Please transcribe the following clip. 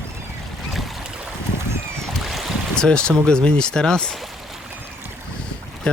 Co jeszcze mogę zmienić teraz?